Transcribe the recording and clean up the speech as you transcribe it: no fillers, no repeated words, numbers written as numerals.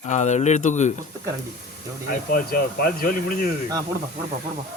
அதை வெளில எடுத்துக்கு. கொத்துக்கரண்டி எப்படி? பாதி ஜோலி முடிஞ்சது. ஆ, போடுப்பா போடுப்பா போடுப்பா.